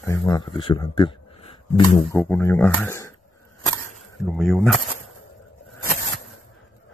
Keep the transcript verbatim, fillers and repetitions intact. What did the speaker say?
Ay mga ka-treasure hunter, binugaw ko na yung ahas. Lumayo na.